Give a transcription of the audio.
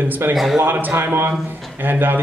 Been spending a lot of time on, and